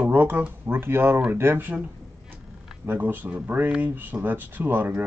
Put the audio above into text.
Roca, rookie auto redemption. That goes to the Braves. So that's two autographs.